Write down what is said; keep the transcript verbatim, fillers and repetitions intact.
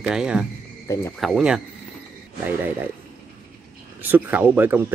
Cái uh, tem nhập khẩu nha. Đây đây đây. Xuất khẩu bởi công ty.